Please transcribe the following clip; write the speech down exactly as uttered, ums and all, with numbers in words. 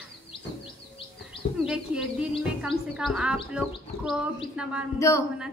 देखिए दिन में कम से कम आप लोग को कितना बार मुंह दो। धोना।